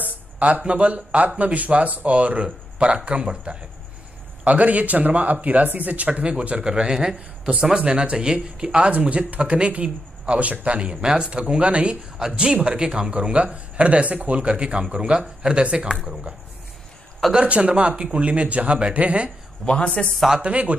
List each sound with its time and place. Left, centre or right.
0.0 s speech: right
4.5 s speech: right
6.9 s a man's voice: centre
7.7 s speech: right
19.6 s speech: left
20.3 s speech: right